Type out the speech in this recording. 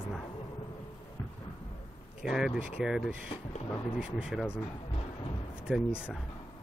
Kiedyś, kiedyś bawiliśmy się razem w tenisa.